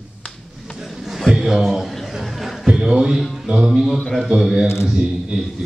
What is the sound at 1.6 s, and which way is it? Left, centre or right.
Speech, centre.